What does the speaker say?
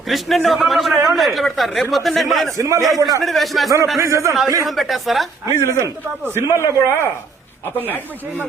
కృష్ణుడిని ఒక మనిషి రూపంలో ఎట్లా పెడతారు? రేపు పొద్దున్నే సినిమాల్లో కూడా కృష్ణుడి వేషం వేసుకుంటానని ప్లీజ్ లిసన్, నా విగ్రహం పెట్టేస్తారా? Please listen. సినిమాల్లో కూడా అతన్ని.